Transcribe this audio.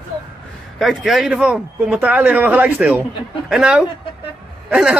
Kijk, daar krijg je ervan. Commentaar liggen we gelijk stil. En nou? En nou?